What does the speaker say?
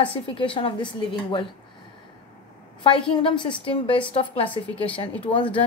Classification of this living world. Five kingdom system based of classification. It was done.